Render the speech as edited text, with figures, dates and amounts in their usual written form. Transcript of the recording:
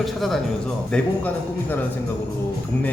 찾아다니면서 내 공간을 꾸민다는 생각으로 동네.